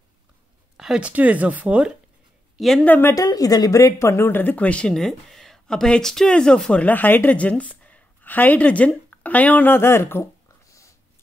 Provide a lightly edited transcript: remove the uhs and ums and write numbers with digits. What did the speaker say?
H2SO4 எந்த metal இதை liberate பண்ணுன்றது question. அப்போ H2SO4ல் ஹைட்ரஜன் அயானாக தான் இருக்கும்.